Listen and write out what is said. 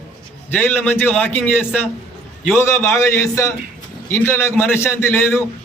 జైల్లో మంచిగా వాకింగ్ చేస్తా, యోగా బాగా చేస్తా, ఇంట్లో నాకు మనశ్శాంతి లేదు.